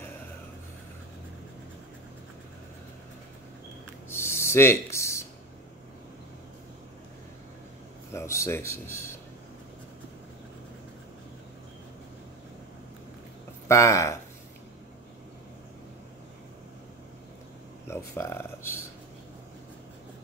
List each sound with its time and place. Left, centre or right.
4.1 s a sound: centre
8.1 s speech: centre
13.7 s speech: centre
17.8 s speech: centre